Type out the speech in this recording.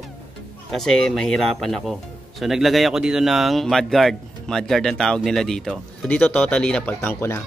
Kasi mahirapan ako. So naglagay ako dito ng mudguard. Mudguard ang tawag nila dito. So dito totally napalitan ko na.